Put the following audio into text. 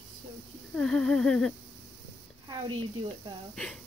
So cute. How do you do it, though?